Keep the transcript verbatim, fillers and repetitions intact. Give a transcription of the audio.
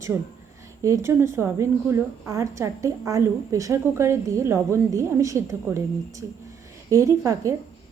ঝোল। এর জন্য সয়াবিনগুলো আর চারটে আলু প্রেশার কুকারে দিয়ে লবণ দিয়ে আমি সিদ্ধ করে নিচ্ছি। এরই ফাঁকে।